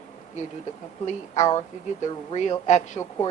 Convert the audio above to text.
Gives you the complete hour. If you get the real actual.